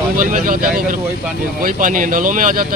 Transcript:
Tubewell में जाता है वो फिर वही पानी नलों में आ जाता है।